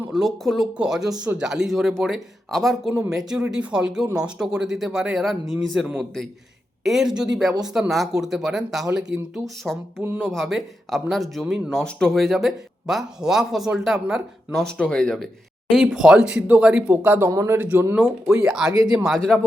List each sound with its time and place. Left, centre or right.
0.1 s speech: centre
14.8 s speech: centre
16.9 s speech: right
17.3 s speech: right
17.6 s speech: right
18.3 s speech: centre
19.0 s speech: centre